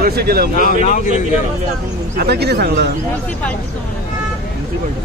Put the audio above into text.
कशें केलं? नाव कितें? आता कितें सांगलां?